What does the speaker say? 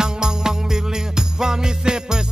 Bang bang bang building. For me say press.